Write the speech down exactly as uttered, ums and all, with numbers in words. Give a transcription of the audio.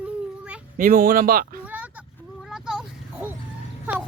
หมูไหม มีหมูนำบ่ หมูเราตหมูเราโตคุเขา